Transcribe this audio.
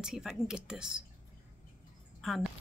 See if I can get this on.